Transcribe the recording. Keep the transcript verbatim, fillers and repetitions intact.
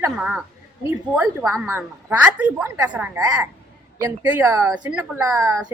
இல்லைம்மா, நீ போயிட்டு வாம்மான்னா. ராத்திரி போன்னு பேசுகிறாங்க. எங்கள் பெரிய சின்ன பிள்ளை.